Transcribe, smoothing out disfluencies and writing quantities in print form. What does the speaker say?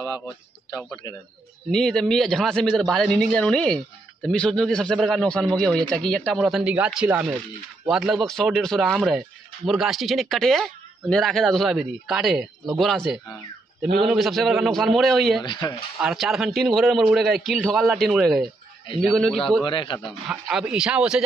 को चौपट करे। नी तो मी झगड़ा से मी बाहर नी निकले नी, तो मी सोचनू कि सबसे बड़का नुकसान मोके होइए, चाकि एकटा मोर अतन गाछ छिला आमेर, वात लगभग 100-150 आम रहे, मोर गाछटी छे नी कटे ने राखे दा दूसरा विधि काटे गोरा से। तो मी कोनो कि सबसे बड़का नुकसान मोरे होइए। आर चार खान टीन घोरे मोर उड़े गए, किल ठोकाला टीन उड़े गए। मी कोनो कि घरे खत्म। हाँ, अब ईशा वसे।